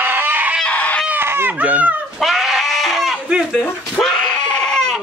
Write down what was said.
Vinjan. Vipi?